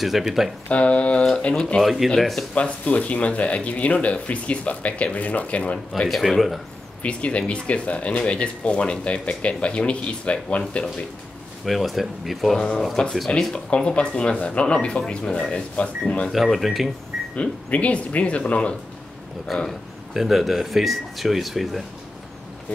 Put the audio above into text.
His appetite? I noticed Or eat less. The past 2 or 3 months, right? I give you know the Friskies but packet version, not can one. Packet Ah, his favorite one. Ah. Friskies and Whiskas, and then I just pour one entire packet, but he only eats like one third of it. When was that? Before, after Christmas? At least confirm past 2 months, not before Christmas, at least past 2 months. Then how about drinking? Hmm? Drinking is normal. Okay. Then the face, show his face there.